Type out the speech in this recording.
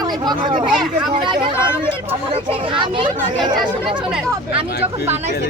আমি এটা শুনে শোনেন, আমি যখন বানাইছি।